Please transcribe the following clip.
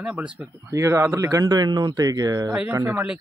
ಬಳಸಬೇಕು. ಈಗ ಅದರಲ್ಲಿ ಗಂಡು ಹೆಣ್ಣು ಅಂತ ಹೇಗೆ ಐಡೆಂಟಿಫೈ ಮಾಡ್ಲಿಕ್ಕೆ?